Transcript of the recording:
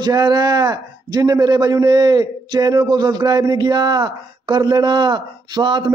Share है। जिन मेरे भाइयों ने चैनल को सब्सक्राइब नहीं किया कर लेना, साथ में।